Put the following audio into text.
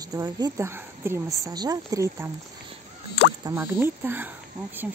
Каждого вида 3 массажа, 3 там каких-то магнита. В общем,